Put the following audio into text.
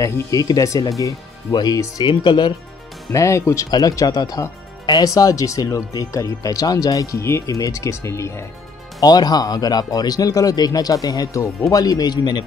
ही एक जैसे लगे, वही सेम कलर। मैं कुछ अलग चाहता था, ऐसा जिसे लोग देखकर ही पहचान जाएं कि ये इमेज किसने ली है। और हाँ, अगर आप ओरिजिनल कलर देखना चाहते हैं तो वो वाली इमेज भी मैंने।